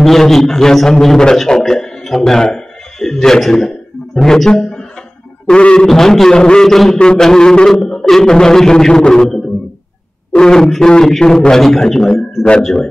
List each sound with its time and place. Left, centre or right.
0.0 s a man's voice: centre